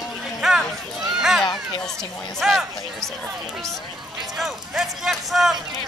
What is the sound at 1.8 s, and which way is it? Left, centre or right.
Speech, centre.